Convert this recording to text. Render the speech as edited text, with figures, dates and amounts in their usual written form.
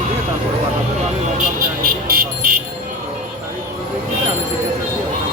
দিয়ে তারপরে পাঠাবো। তো আমি ভাবলাম যে আগে কি কাজ, তো তারই পরিপ্রেক্ষিতে আমি সিগনেচার দিয়ে ওখান।